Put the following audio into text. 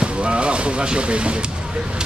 无啊，咱有讲较小便宜的。